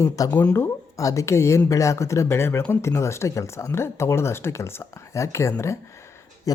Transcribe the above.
ನೀವು ತಗೊಂಡು ಅದಕ್ಕೆ ಏನು ಬೆಳೆ ಹಾಕುತ್ತೀರ, ಬೆಳೆ ಬೆಳ್ಕೊಂಡು ತಿನ್ನೋದಷ್ಟೇ ಕೆಲಸ, ಅಂದರೆ ತಗೊಳ್ಳೋದಷ್ಟೇ ಕೆಲಸ. ಯಾಕೆ ಅಂದರೆ.